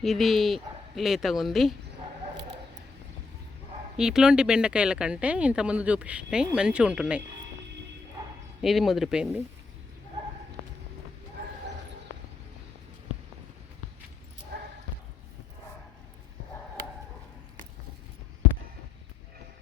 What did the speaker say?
ఇది లేతగా ఉంది. ఇట్లాంటి బెండకాయల కంటే ఇంతకుముందు చూపించినాయి మంచిగా ఉంటున్నాయి. ఇది ముదిరిపోయింది.